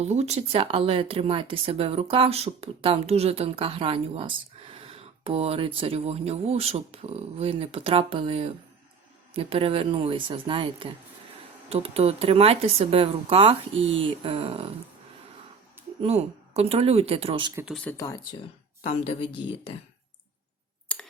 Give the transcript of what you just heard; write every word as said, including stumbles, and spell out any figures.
Получиться, але тримайте себе в руках, щоб там дуже тонка грань у вас по рицарю вогньову, щоб ви не потрапили, не перевернулися, знаєте. Тобто тримайте себе в руках і е, ну, контролюйте трошки ту ситуацію, там, де ви дієте.